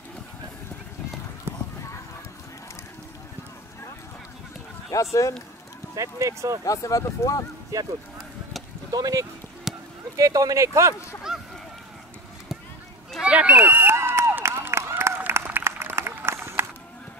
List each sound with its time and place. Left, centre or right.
4.9 s speech: left
5.9 s speech: right
6.6 s speech: left
7.7 s speech: right
8.9 s speech: right
9.7 s a sound: centre
10.1 s speech: right
11.3 s a sound: centre
13.2 s speech: centre
13.6 s a sound: right
16.3 s crowd: right